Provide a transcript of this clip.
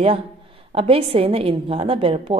A, a beiseina innghahna ber pawh.